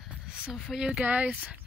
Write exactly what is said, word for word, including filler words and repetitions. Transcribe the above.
So for you guys.